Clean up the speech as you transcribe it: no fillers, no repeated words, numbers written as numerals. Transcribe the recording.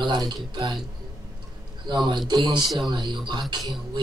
I gotta get back. I got my date and shit. I'm like, yo, I can't wait.